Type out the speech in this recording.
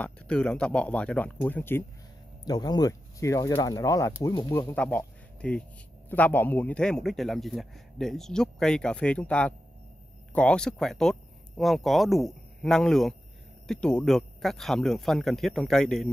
Thứ tư là chúng ta bỏ vào giai đoạn cuối tháng 9, đầu tháng 10. Khi đó giai đoạn đó là cuối mùa mưa chúng ta bỏ. Thì chúng ta bỏ muộn như thế mục đích để làm gì nhỉ? Để giúp cây cà phê chúng ta có sức khỏe tốt, đúng không? Có đủ năng lượng, tích tụ được các hàm lượng phân cần thiết trong cây để.